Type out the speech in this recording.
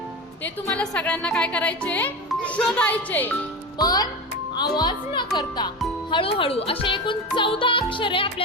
ते तुम्हाला सगळ्यांना काय करायचे? शोधायचे, पण आवाज न करता हळूहळू. असे एकूण 14 अक्षरे आपल्या.